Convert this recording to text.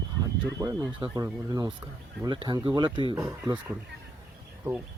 হাত জোর করে নমস্কার করে বলে নমস্কার বলে thank you বলে তুই ক্লোজ করবি। তো।